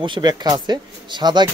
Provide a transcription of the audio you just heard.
অবশ্যই ব্যাখ্যা আছে। সাদা।